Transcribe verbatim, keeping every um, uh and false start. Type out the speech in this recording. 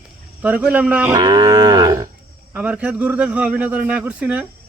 তোরে কইলাম না আমার আমার ক্ষেত গরু দেখা হবি না, তোরে না করছি না।